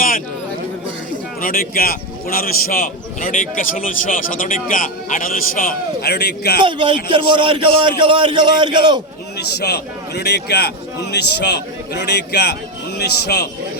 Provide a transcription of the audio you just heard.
15 টাকা, 1500, 15 টাকা, 1600, 17 টাকা, 1800, 18 টাকা। ভাই ভাই, কের বড় আর গেল, আর গেল, আর গেল, আর গেল। 1900, 15 টাকা, 1900, 15 টাকা, 1900।